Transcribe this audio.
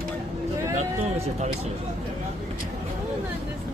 納豆飯を試してみましょう。そうなんです。